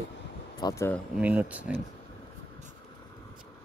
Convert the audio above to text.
Falta um minuto ainda.